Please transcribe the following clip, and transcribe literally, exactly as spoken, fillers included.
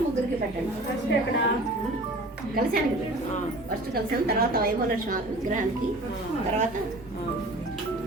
ముగ్గురికి పెట్టండి. ఫస్ట్ ఎక్కడ? కలశానికి ఫస్ట్ కలశాన్ని, తర్వాత వైభవలక్ష్మి విగ్రహానికి, తర్వాత.